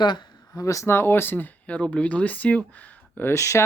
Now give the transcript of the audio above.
Весна, осінь я роблю від глистів.